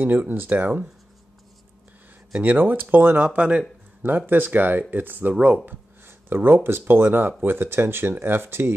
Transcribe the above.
Newtons down. And you know what's pulling up on it? Not this guy, it's the rope. The rope is pulling up with a tension FT.